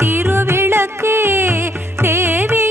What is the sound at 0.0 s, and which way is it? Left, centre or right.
Music, right.